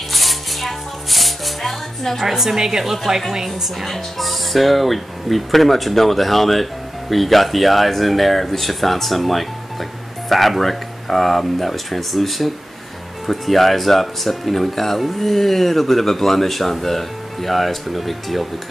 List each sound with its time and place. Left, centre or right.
0.1 s music: centre
2.2 s a woman's voice: centre
3.8 s speech: centre